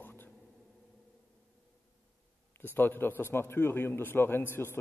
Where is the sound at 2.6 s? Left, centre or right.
Left.